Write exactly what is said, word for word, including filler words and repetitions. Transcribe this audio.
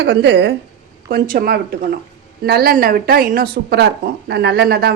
வந்து கொஞ்சமாக விட்டுக்கணும். நல்லெண்ணெய் விட்டால் இன்னும் சூப்பராக இருக்கும். நான் நல்லெண்ணெய் தான்.